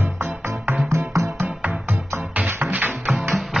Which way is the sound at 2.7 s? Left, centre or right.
Right.